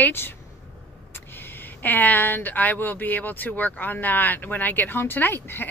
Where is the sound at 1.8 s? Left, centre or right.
Left.